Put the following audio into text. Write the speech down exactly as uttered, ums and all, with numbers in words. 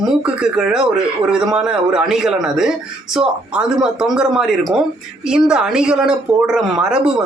மூக்குக்கு கீழே ஒரு ஒரு விதமான ஒரு அணிகலன் அது. ஸோ அது தொங்குற மாதிரி இருக்கும். இந்த அணிகலனை போடுற மரபு.